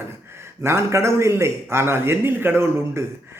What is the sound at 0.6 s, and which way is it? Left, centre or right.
Speech, right.